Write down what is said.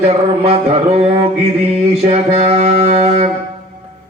చర్మధరో గిరీశః.